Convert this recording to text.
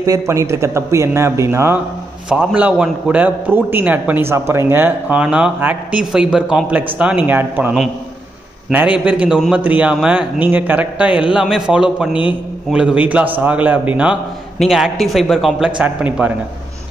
பேர் பண்ணிகிட்டு இருக்க தப்பு என்ன அப்படின்னா, ஃபார்முலா 1 கூட ப்ரோட்டீன் ஆட் பண்ணி சாப்பிட்றீங்க. ஆனால் active fibre complex தான் நீங்கள் ஆட் பண்ணணும். நிறைய பேருக்கு இந்த உண்மை தெரியாமல் நீங்கள் கரெக்டாக எல்லாமே ஃபாலோ பண்ணி உங்களுக்கு வெயிட் லாஸ் ஆகலை அப்படின்னா நீங்கள் active fibre complex add பண்ணி பாருங்கள்.